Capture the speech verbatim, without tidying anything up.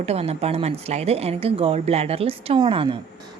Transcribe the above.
വന്നപ്പോഴാണ് മനസ്സിലായത് എനിക്ക് ഗോൾ ബ്ലാഡറിൽ സ്റ്റോണാണ്.